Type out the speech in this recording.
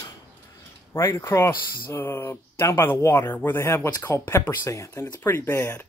Right across, down by the water, where they have what's called pepper sand, and it's pretty bad.